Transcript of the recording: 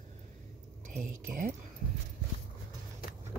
Take it.